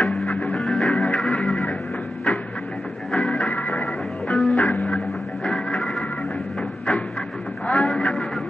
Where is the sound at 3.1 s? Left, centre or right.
Centre.